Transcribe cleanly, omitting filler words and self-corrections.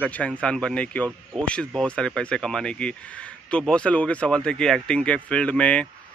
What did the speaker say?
अच्छा इंसान बनने की और कोशिश बहुत सारे पैसे कमाने की। तो बहुत से लोगों के सवाल थे कि एक्टिंग के फील्ड में।